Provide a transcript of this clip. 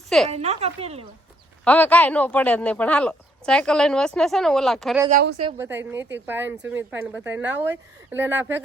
છે. નાકા પહેર લેવા. હવે કાંઈ ન પડે જ નહીં, પણ હાલો સાયકલ લઈને વસને છે ને ઓલા ઘરે જ આવું છે. બધા નૈતિકભાઈ ને સુમિતભાઈ ને બધા ના હોય એટલે ના ભેગા.